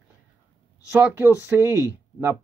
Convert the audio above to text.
Só que eu sei, na